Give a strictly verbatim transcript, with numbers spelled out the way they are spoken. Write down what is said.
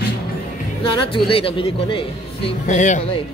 No, not too late. Ang bili ko na eh. Same price Yeah. pala eh.